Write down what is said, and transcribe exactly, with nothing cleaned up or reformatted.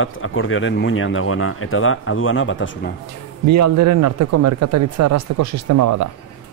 Akordioaren muinean dagoena, eta da aduana batasuna. Bi alderen arteko merkataritza errazteko sistema bat da.